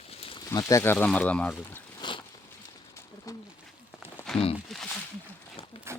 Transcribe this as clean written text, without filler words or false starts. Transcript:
ಮತ್ತೆ ಯಾಕೆ ಅರ್ಧಂಬರ್ಧ ಮಾಡಬೇಕು? ಹ್ಞೂ.